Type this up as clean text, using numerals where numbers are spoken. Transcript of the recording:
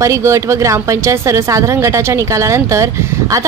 व्यापारी गट व ग्रामपंचायत सर्वसाधारण गटाच्या निकालानंतर आता.